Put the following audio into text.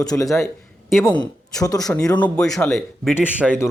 চলে যায় এবং 1799 সালে ব্রিটিশরা এই দুর্গ।